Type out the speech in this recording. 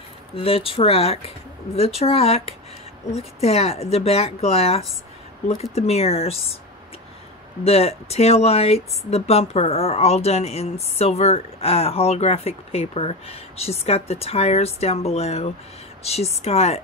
The truck. Look at that. The back glass. Look at the mirrors. The taillights, the bumper are all done in silver holographic paper. She's got the tires down below. She's got